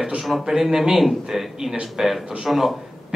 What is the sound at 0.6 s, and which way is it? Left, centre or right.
Speech, centre.